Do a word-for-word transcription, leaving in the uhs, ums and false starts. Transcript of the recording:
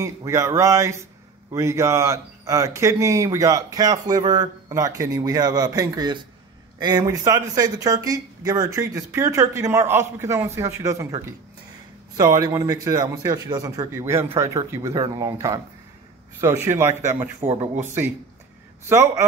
We got rice, we got uh, kidney, we got calf liver, not kidney, we have uh, pancreas. And we decided to save the turkey, give her a treat, just pure turkey tomorrow, also because I want to see how she does on turkey. So I didn't want to mix it up. I want to see how she does on turkey. We haven't tried turkey with her in a long time. So she didn't like it that much before, but we'll see. So, uh,